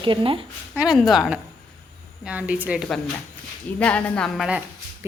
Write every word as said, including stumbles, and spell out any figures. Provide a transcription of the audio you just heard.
അങ്ങനെ എന്തോ ആണ്, ഞാൻ ഡീറ്റെയിലായിട്ട് പറഞ്ഞില്ല. ഇതാണ് നമ്മളെ.